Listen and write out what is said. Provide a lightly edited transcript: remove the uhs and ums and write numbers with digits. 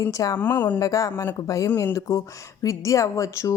అమ్మ ఉండగా మనకు భయం ఎందుకు? విద్య అవ్వచ్చు.